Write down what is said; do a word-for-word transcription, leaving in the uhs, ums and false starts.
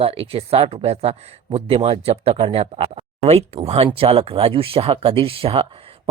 एकशे साठ रुपयाचा मुद्देमाल जप्त करण्यात आला. कारवाईत वाहन चालक राजू शहा, कदीर शहा.